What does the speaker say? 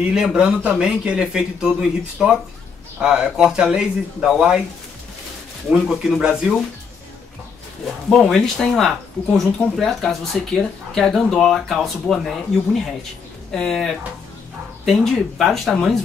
E lembrando também que ele é feito todo em ripstop, corte a laser da Y, único aqui no Brasil. Bom, eles têm lá o conjunto completo, caso você queira, que é a gandola, a calça, o boné e o bunny hat. Tem de vários tamanhos.